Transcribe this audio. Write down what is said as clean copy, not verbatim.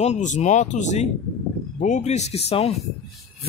Ônibus, motos e bugres que são.